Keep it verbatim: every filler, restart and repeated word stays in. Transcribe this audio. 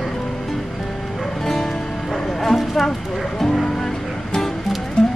But I found the one.